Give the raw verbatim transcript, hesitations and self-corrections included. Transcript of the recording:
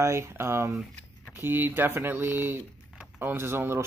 Um, he definitely owns his own little